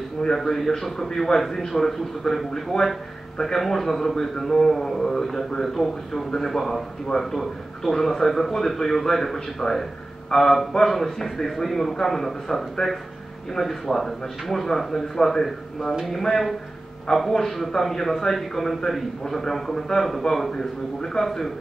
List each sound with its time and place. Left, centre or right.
0.5 s a man's voice: centre